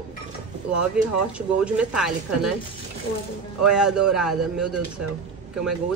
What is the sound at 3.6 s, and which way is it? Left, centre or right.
Speech, centre.